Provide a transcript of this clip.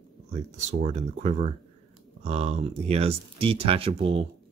like the sword and the quiver. He has detachable